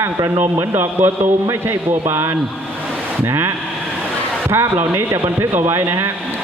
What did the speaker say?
างประนมเหมือนดอกบัวตูมไม่ใช่บัวบาน นะฮะ ภาพเหล่านี้จะบันทึกเอาไว้นะฮะ